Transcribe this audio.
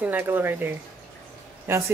Seen that glow right there? Y'all see?